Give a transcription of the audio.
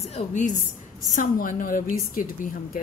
A whiz someone और अ Vij kid भी हम कहते।